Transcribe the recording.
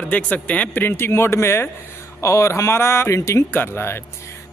देख सकते हैं प्रिंटिंग मोड में है और हमारा प्रिंटिंग कर रहा है।